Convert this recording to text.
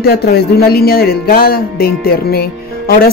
A través de una línea delgada de internet. Ahora.